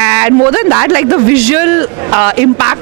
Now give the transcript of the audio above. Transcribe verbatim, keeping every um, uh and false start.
And more than that, like the visual uh, impact.